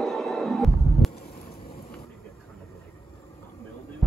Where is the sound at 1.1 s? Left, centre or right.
Centre.